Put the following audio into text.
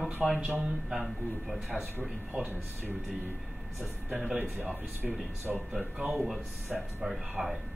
Our client Zhongnan Group attached great importance to the sustainability of its building, so the goal was set very high.